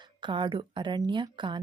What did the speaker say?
ಕಾಡು, ಅರಣ್ಯ.